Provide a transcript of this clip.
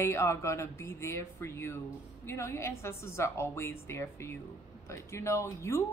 They are going to be there for you. You know, your ancestors are always there for you. But you know, you